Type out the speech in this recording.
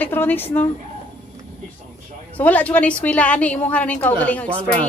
Electronics, no? So wala jud ka ni eskwela ani imong haran ning kaugalingong experience.